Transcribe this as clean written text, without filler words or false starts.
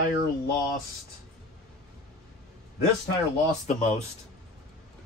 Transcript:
This tire lost the most.